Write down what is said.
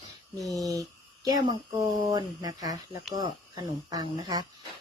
มีแก้วมังกรนะคะ แล้วก็ขนมปังนะคะ